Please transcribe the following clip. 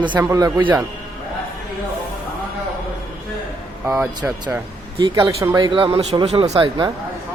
Sample কই যান? আচ্ছা আচ্ছা, কি কালেকশন ভাই এগুলো? মানে 16 16 সাইজ না?